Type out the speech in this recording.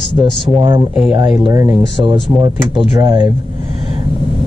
The swarm AI learning. So as more people drive,